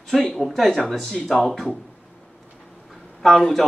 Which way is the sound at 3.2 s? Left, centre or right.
Centre.